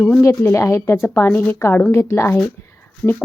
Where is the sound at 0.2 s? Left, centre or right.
Left.